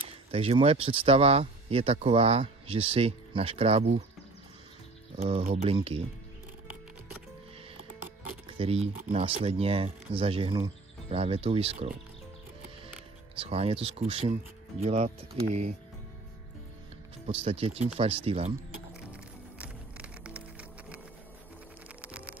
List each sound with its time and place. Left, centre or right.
0.3 s speech: right
5.1 s speech: right
8.5 s speech: right
13.4 s speech: right
17.3 s speech: right
19.6 s music: centre
22.0 s music: centre